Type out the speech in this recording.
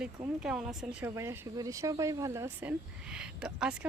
আলাইকুম, কেমন আছেন সবাই? আশা করি সবাই ভালো আছেন। তো আজকে